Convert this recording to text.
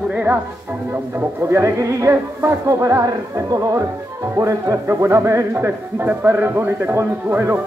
Da un poco de alegría va a cobrarte el dolor. Por eso es que buenamente te perdono y te consuelo.